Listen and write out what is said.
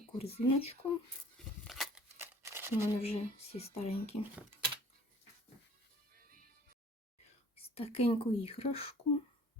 Корзиночку. У мене вже всі старенькі. Ось такеньку іграшку.